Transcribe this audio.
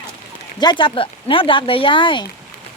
ยายจับแนวดักเด้อยาย